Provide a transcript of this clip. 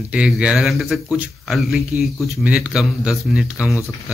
11 घंटे से कुछ हल्की की कुछ मिनट कम, 10 मिनट कम हो सकता है।